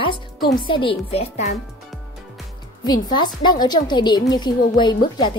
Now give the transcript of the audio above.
Cùng xe điện VF8. VinFast đang ở trong thời điểm như khi Huawei bước ra.